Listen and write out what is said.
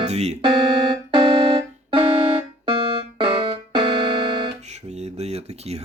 Дві. Що їй дає такий.